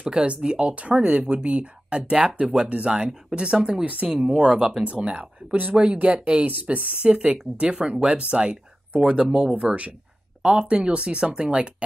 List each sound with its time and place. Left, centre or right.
0.0 s speech: right
2.0 s speech: centre
3.8 s speech: right
4.1 s speech: right
4.8 s speech: right
6.4 s speech: right